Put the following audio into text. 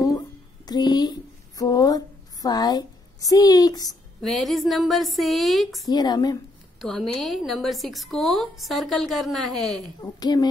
3, 4, 5, 6. Where is number 6? ये रहा ma'am. तो हमें नंबर 6 को सर्कल करना है। Okay ma'am.